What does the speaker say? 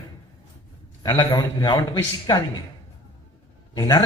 நல்லா கவனிச்சுங்க, அவன்கிட்ட போய் சிக்காதீங்க. நீங்க.